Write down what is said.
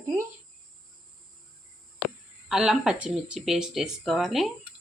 అల్లం పచ్చిమిర్చి పేస్ట్ వేసుకోవాలి.